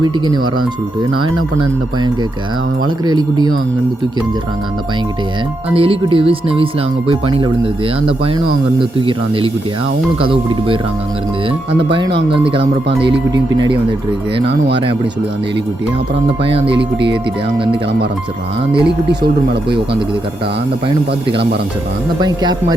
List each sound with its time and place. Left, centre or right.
3.1 s speech: centre
5.7 s speech: centre
11.8 s speech: centre
13.0 s speech: right
13.3 s speech: centre
16.6 s speech: right
19.5 s speech: right